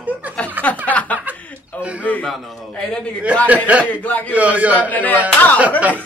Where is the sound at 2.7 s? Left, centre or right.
Centre.